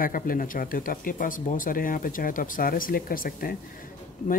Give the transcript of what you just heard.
Backup लेना चाहते हो। तो आपके पास बहुत सारे हैं यहाँ पे, चाहे तो आप सारे सिलेक्ट कर सकते हैं। मैं